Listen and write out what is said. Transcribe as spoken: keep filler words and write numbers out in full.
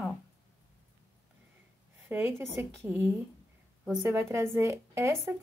Ó. Feito isso aqui, você vai trazer essa